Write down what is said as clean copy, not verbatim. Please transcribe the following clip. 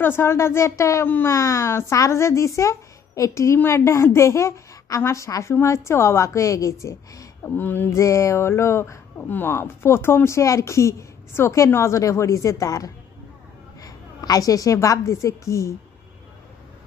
সলটা যে একটা চার্জে দিছে, এই ট্রিমারটা দেখে আমার শাশুমা হচ্ছে অবাক হয়ে গেছে যে হলো প্রথম সে আর কি চোখে নজরে পড়েছে তার। আইসে সে ভাব দিছে কি।